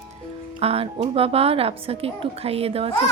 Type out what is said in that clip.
আর ওর বাবা রাফসাকে একটু খাইয়ে দেওয়ার চেষ্টা।